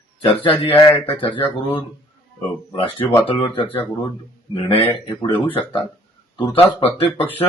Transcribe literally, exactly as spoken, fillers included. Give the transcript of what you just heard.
चर्चा जी आहे त्या चर्चा करून, अ, राष्ट्रीय पातळीवर चर्चा करून निर्णय हे पुढे होऊ शकतात. तुर्तास प्रत्येक पक्ष.